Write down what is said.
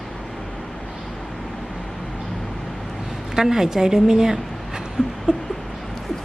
กั้นหายใจด้วยไหมเนี่ย